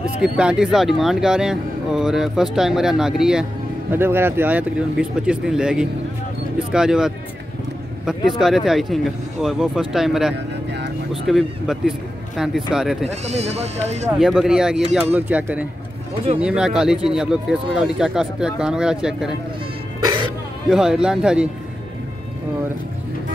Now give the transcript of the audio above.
इसकी 35,000 डिमांड कर रहे हैं और फर्स्ट टाइमर है, नागरी है, अदर वगैरह तैयार है, तकरीबन 20-25 दिन लेगी। इसका जो है 32 कर रहे थे I think, और वो फर्स्ट टाइमर है, उसके भी 32-35 कर रहे थे। ये बकरी है, ये भी आप लोग चेक करें, चीनी में काली चीनी, आप लोग फेस वगैरह चेक कर सकते हैं, कान वगैरह चेक करें। ये हाइट लेंथ है जी। और।